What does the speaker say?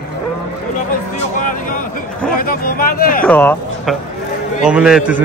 Bunaqa ustiga qo'yadigan foyda bo'lmadi. 10 million 700.